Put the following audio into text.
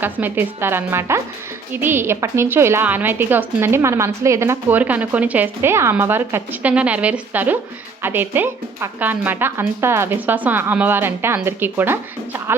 అవకాశం అయితే ఇస్తారనమాట. ఇది ఎప్పటి నుంచో ఇలా ఆనవాయితీగా వస్తుందండి. మన మనసులో ఏదైనా కోరిక అనుకొని చేస్తే ఆ అమ్మవారు ఖచ్చితంగా నెరవేరుస్తారు. అదైతే పక్కా అనమాట. అంత విశ్వాసం అమ్మవారు అంటే అందరికీ కూడా. చాలా.